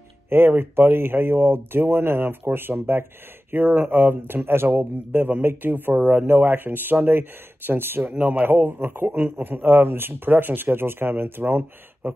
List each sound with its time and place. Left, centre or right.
0.3 s a man's voice: right
5.1 s a man's voice: right
8.1 s a man's voice: right